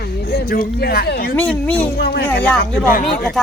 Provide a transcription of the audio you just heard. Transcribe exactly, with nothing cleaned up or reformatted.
จุงเนื้อ มีมีเนื้อย่างอยู่บ่มีกระทะ